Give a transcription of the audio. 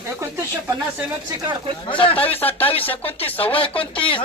2950 MFC कर. 27, 28, 29, 29.25.